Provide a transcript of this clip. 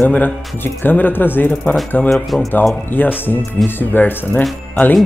Câmera de câmera traseira para câmera frontal e assim vice-versa, né? Além